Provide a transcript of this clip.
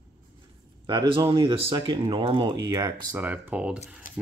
That is only the second normal EX that I've pulled.